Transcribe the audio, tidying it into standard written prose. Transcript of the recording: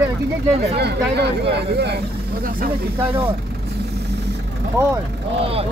Cứ nhích lên để chỉ tay thôi. Chỉ tay thôi. Thôi.